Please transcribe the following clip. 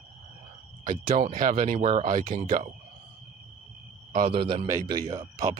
I don't have anywhere I can go other than maybe a public.